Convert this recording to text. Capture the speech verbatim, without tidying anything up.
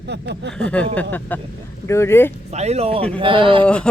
ดูดิ ไซโลของแท้ เออ